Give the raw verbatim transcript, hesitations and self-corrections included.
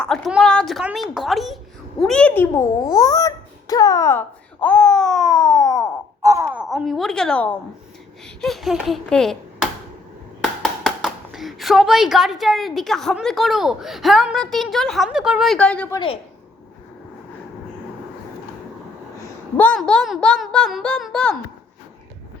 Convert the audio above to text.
তোমার আজ আমি গাড়ি উড়িয়ে দিব। আচ্ছা, আ আমি উড়ে গেলাম। হে হে হে হে। সবাই গাড়িটার দিকে হামলে করো। হ্যাঁ, আমরা তিনজন হামলে করবো এই গাড়ির উপরে। Bomb bomb bomb bomb bomb bomb.